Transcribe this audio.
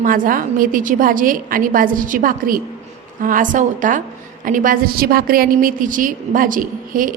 माझा मेथीची भाजी आणि बाजरीची भाकरी हा असा होता. आणि बाजरीची भाकरी आणि मेथीची भाजी हे.